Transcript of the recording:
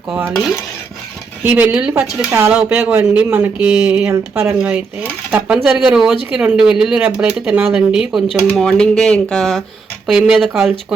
ఈ వెల్లుల్లి పచ్చడి చాలా ఉపయోగం అండి మనకి హెల్త్ పరంగా అయితే. తప్పనిసరిగా రోజుకి 2 వెల్లుల్లి రెబ్బలు అయితే తినాలండి. కొంచెం మార్నింగే ఇంకా పొయ్యి మీద కాల్చుకొని.